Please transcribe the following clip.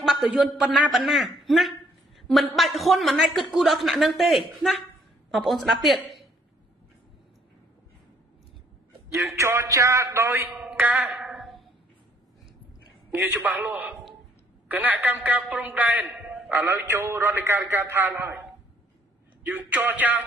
បាត់ទៅយួនប៉ុណ្ណាប៉ុណ្ណាណា មិនបាច់ហ៊ុនម៉ាណែតគិតគូរដល់ថ្នាក់ហ្នឹងទេណាបងប្អូនស្ដាប់ទៀត។ យើងចរចាដោយការងារច្បាស់លាស់ គណៈកម្មការព្រំដែនឥឡូវចូលរដ្ឋលេខាធិការដ្ឋានហើយ យើងចរចា។